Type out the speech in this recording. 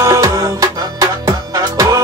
(no speech)